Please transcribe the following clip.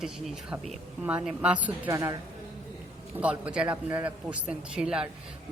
জিনিস ভাবি, মানে মাসুদ রানার গল্প যারা আপনারা পড়ছেন, থ্রিলার।